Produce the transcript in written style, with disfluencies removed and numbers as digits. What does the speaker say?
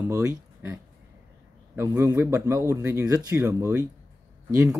Mới này. Đồng hương với bật mã ôn thế nhưng rất chi là mới. Nhìn.